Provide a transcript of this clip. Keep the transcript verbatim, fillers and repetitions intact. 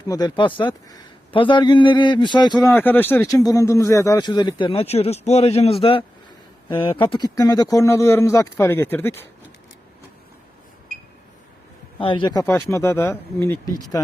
Model Passat. Pazar günleri müsait olan arkadaşlar için bulunduğumuz yerde araç özelliklerini açıyoruz. Bu aracımızda e, kapı kilitlemede kornalı uyarımızı aktif hale getirdik. Ayrıca kapı açmada da minik bir iki tane.